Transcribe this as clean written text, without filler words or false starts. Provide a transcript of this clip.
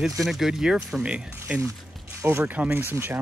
It has been a good year for me in overcoming some challenges.